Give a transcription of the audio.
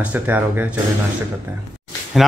नाश्ता तैयार हो गया, चलो नाश्ता करते हैं।